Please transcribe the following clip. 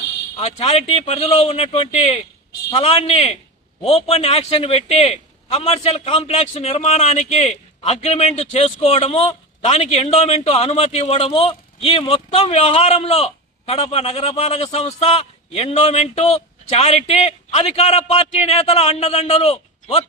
ఆ చారిటీ పరిధిలో ఉన్నటువంటి స్థలాన్ని ఓపెన్ యాక్షన్ పెట్టి కమర్షియల్ కాంప్లెక్స్ నిర్మాణానికి అగ్రిమెంట్ చేసుకోవడము, దానికి ఎండోమెంట్ అనుమతి ఇవ్వడము, ఈ మొత్తం వ్యవహారంలో కడప నగరపాలక సంస్థ, ఎండోమెంటు, చారిటీ, అధికార పార్టీ నేతల అండదండలు.